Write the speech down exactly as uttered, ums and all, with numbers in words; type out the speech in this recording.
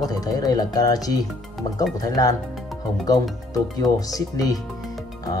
Có thể thấy đây là Karachi, Bangkok của Thái Lan, Hồng Kông, Tokyo, Sydney. Đó.